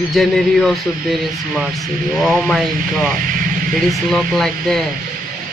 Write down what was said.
Janeiro also very smart city. Oh my god, it is look like that.